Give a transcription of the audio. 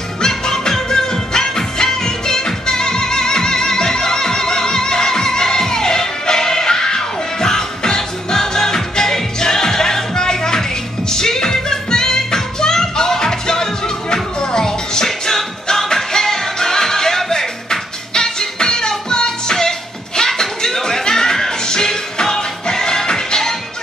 Rip off the roof and take it there. Rip off the roof and take it there. God bless Mother Nature. That's right, honey. She's a thing of Oh, I thought you knew, girl. She took on the heavens. Yeah, baby. And she did what she had to do. No, that's now. She for every.